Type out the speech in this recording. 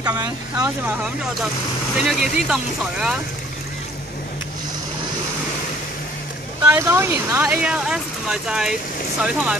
咁樣啱啱先話佢，跟住我就整咗幾支凍水啦。但係當然啦，ALS 唔係就係水同埋。